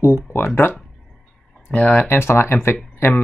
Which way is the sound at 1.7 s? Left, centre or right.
Left.